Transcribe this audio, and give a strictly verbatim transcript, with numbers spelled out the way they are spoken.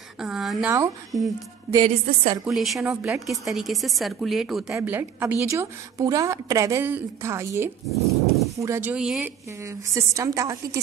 Now there is the circulation of blood, किस तरीके से सर्कुलेट होता है ब्लड। अब ये जो पूरा ट्रेवल था, ये पूरा जो ये सिस्टम था कि किस।